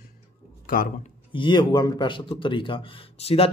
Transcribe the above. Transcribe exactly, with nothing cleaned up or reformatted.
Carbon. ये हुआ मेरे प्यारे साथियों तरीका। सीधा।